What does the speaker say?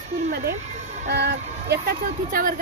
स्कूलमध्ये इयत्ता चौथीच्या वर्गात.